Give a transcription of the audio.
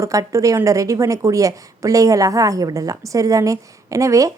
ஒரு கட்டுரை ஒன்றை ரெடி பண்ணக்கூடிய பிள்ளைகளாக ஆகிவிடலாம். சரிதானே? எனவே.